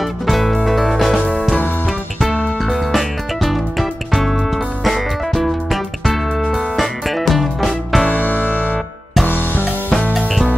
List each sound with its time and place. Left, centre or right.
0.3 s music: centre
2.6 s music: centre
8.1 s music: left
10.1 s music: centre